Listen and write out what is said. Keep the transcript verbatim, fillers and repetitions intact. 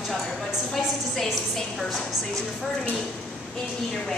Each other, but suffice it to say it's the same person, so you can refer to me in either way.